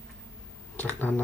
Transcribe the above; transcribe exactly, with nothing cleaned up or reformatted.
จากนั้น